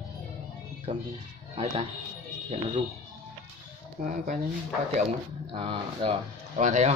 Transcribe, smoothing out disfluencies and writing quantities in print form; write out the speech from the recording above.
Cầm hai tay hiện nó rung. Quay đấy, quay cái ống đó. Rồi các bạn thấy không?